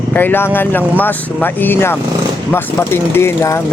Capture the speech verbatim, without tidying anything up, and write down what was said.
Kailangan ng mas mainam, mas matindi na.